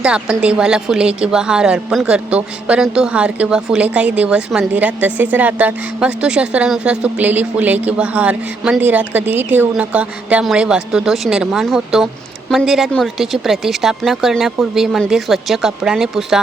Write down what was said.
आपण देवाला फुले किंवा हार अर्पण करतो, परंतु हार किंवा फुले काही दिवस मंदिरात तसेच राहतात. वास्तुशास्त्रानुसार सुकलेली फुले किंवा हार मंदिरात कधीही ठेवू नका, त्यामुळे वास्तुदोष निर्माण होतो. मंदिरात मूर्तीची प्रतिष्ठापना करण्यापूर्वी मंदिर स्वच्छ कपड्याने पुसा.